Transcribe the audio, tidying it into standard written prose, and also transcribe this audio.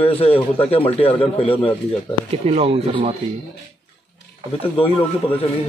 वजह से होता क्या, multi organ failure में आदमी जाता है। कितने लोगों की सर मौत हुई है? अभी तक दो ही लोगों की पता चली है।